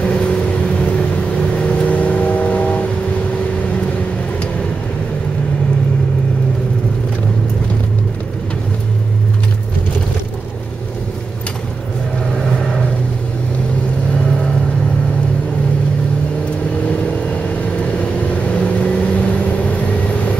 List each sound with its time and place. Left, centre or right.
0.0 s vehicle: left
17.9 s vehicle: left